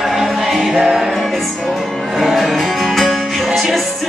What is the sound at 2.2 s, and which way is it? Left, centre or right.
Music, centre.